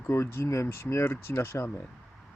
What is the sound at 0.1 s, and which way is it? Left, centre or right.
Speech, left.